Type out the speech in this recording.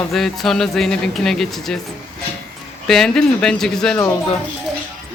Evet, sonra Zeynep'inkine geçeceğiz. Beğendin mi? Bence güzel oldu.